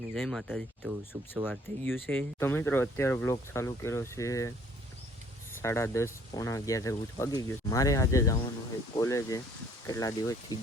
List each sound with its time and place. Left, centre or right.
0.1 s speech: centre
1.8 s speech: centre
5.6 s speech: centre